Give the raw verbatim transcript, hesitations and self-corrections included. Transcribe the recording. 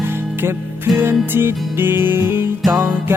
แค่เพื่อนที่ดีต่อกัน